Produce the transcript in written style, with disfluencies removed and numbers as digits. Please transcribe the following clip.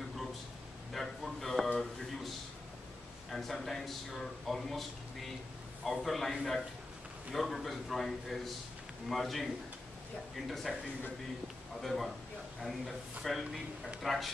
The groups that would reduce, and sometimes you're almost the outer line that your group is drawing is merging, intersecting with the other one, and felt the attraction.